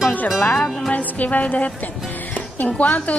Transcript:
Congelado, mas que vai derretendo. Enquanto